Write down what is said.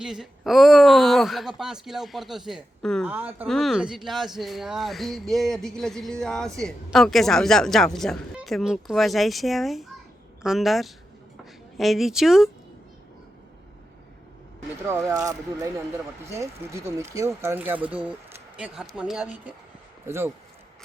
છે. ઓહ. લગભગ 5 કિલા ઉપર તો છે. આ 3 કિલા જેટલા આ છે, આ 2.5 2.5 કિલા જેટલી આ છે. ઓકે, જાઓ જાઓ જાઓ જાઓ. તે મૂકવા જાય છે હવે અંદર. એ દીચુ. મિત્રો, હવે આ બધું લઈને અંદર વટી છે. દૂધી તો મૂકી આવું, કારણ કે આ બધું એક હાથમાં નહીં આવી કે. તો જો.